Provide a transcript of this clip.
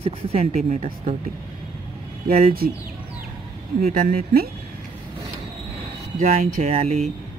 6 centimetres తోటి LG వీటన్నిటిని join చేయాలి.